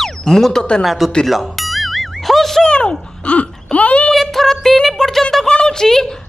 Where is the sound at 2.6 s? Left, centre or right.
Centre.